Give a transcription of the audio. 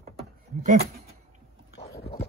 Okay.